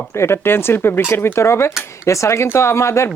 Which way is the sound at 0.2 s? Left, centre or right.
Left.